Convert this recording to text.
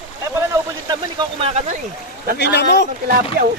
Kaya pala naubos yung taman, ikaw kumakana eh. Ang ina mo! Ng tilapia oh.